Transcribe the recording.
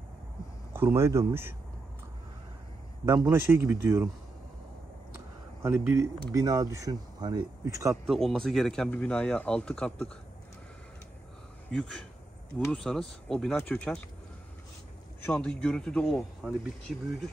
Kurumaya dönmüş. Ben buna şey gibi diyorum. Hani bir bina düşün. Hani 3 katlı olması gereken bir binaya 6 katlık yük vurursanız o bina çöker. Şu andaki görüntü de o. Hani bitki büyüdükçe.